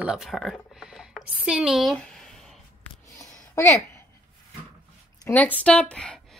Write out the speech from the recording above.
Love her. Cinny. Okay. Next up,